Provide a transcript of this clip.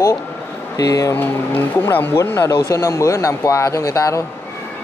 Thì cũng là muốn là đầu xuân năm mới làm quà cho người ta thôi.